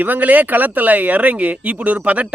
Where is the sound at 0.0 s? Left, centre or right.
Right.